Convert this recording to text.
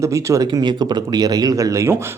Beach வரைக்கும் இயக்கப்படக்கூடிய ரயில்கள்லையும்.